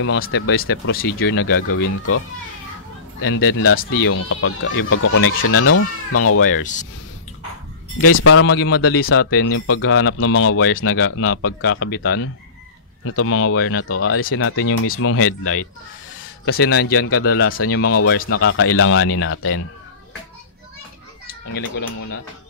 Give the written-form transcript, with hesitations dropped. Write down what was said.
Yung mga step-by-step procedure na gagawin ko. And then lastly, yung pagko-connection na ng mga wires. Guys, para maging madali sa atin yung paghahanap ng mga wires na pagkakabitan nitong mga wire na to, aalisin natin yung mismong headlight kasi nandyan kadalasan yung mga wires na kakailanganin natin. Tanggalin ko lang muna.